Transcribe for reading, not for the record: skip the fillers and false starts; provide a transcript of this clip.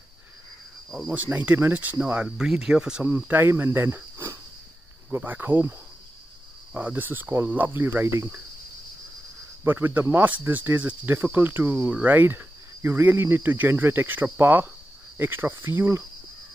Almost 90 minutes. Now I'll breathe here for some time and then go back home. This is called lovely riding. But with the mask these days, it's difficult to ride. You really need to generate extra power, extra fuel.